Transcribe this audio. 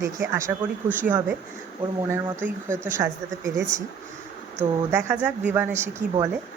দেখে আশা করি খুশি হবে, ওর মনের মতোই হয়তো সাজাতে পেরেছি। তো দেখা যাক বিবান এসে কি বলে।